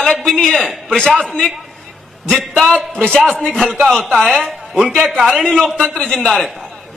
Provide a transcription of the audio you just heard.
अलग भी नहीं है। प्रशासनिक, जितना प्रशासनिक हल्का होता है उनके कारण ही लोकतंत्र जिंदा रहता है।